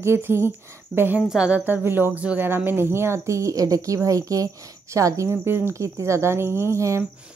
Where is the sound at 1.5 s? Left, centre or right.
Right.